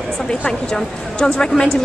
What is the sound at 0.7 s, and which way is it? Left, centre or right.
Speech, centre.